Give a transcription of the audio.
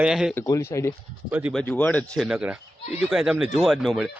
અહીંયા છે ગોલી સાઈડે બધી બાજુ વડ જ છે નકરા, બીજું કાંઈ તમને જોવા જ ન મળે.